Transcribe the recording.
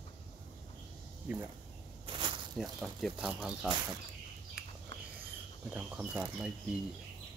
อิ่มแล้ว เนี่ยต้องเก็บทำความสะอาดครับ ไม่ทำความสะอาดไม่ดี